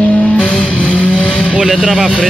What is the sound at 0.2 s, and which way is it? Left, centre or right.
Vehicle, left.